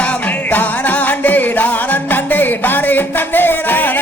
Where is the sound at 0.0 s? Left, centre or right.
Centre.